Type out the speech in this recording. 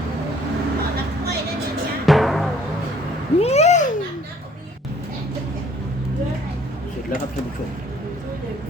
ขอรับถ้วยได้ไหมเนี่ย เสร็จแล้วครับท่านผู้ชม